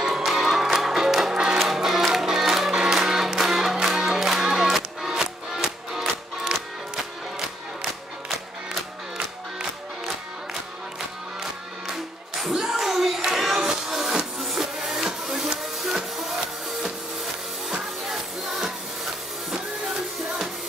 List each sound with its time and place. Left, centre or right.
0.0 s music: centre
1.6 s music: centre
11.9 s music: centre